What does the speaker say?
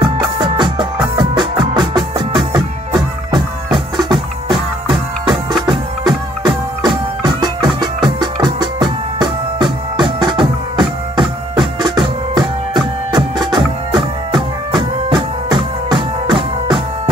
(no speech)